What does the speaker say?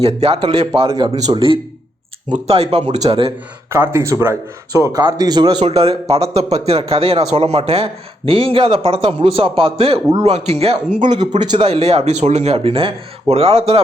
நீங்கள் தியேட்டர்லேயே பாருங்கள் அப்படின்னு சொல்லி முத்தாய்ப்பாக முடித்தார் கார்த்திக் சுப்புராஜ். ஸோ கார்த்திக் சுப்புராஜ் சொல்லிட்டாரு, படத்தை பற்றின கதையை நான் சொல்ல மாட்டேன், நீங்கள் அந்த படத்தை முழுசாக பார்த்து உள்வாங்கிங்க, உங்களுக்கு பிடிச்சதா இல்லையா அப்படின்னு சொல்லுங்கள் அப்படின்னு. ஒரு காலத்தில்